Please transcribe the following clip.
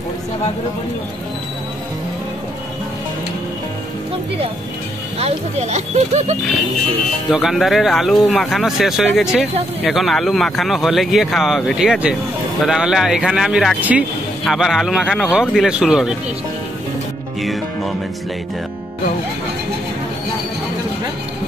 দোকানদারের আলু মাখানো শেষ হয়ে গেছে, এখন আলু মাখানো হলে গিয়ে খাওয়া হবে, ঠিক আছে? তো তাহলে এখানে আমি রাখছি, আবার আলু মাখানো হোক দিলে শুরু হবে। Few moments later.